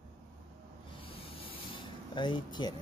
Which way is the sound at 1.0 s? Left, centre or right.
Left.